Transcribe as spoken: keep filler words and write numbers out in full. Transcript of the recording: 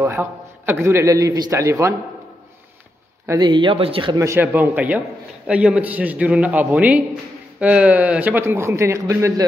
تاعها. أكدوا لي على les vis تاع les vannes. هذه هي باش تجي خدمة شابه ونقيه. ايا ما تنساش ديروا لنا abonner. آه شباب نقول لكم ثاني قبل ما.